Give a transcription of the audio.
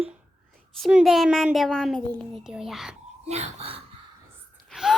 Şimdi hemen devam edelim videoya. Lava.